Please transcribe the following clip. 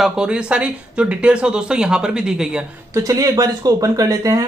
और ये सारी जो डिटेल्स है दोस्तों यहाँ पर भी दी गई है। तो चलिए एक बार इसको ओपन कर लेते हैं।